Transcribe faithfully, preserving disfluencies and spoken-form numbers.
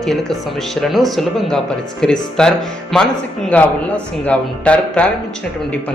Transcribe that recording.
కీలక సమస్యలను సులభంగా పరిష్కరిస్తారు. మానసికంగా ఉల్లాసంగా ఉంటారు. ప్రారంభించినటువంటి పని.